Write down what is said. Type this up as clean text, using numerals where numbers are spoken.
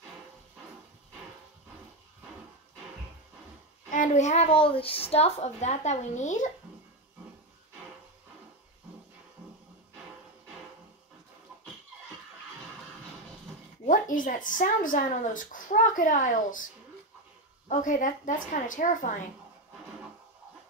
And we have all the stuff of that that we need. What is that sound design on those crocodiles? Okay, that's kind of terrifying.